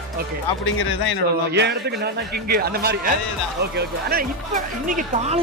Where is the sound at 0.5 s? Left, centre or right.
Left.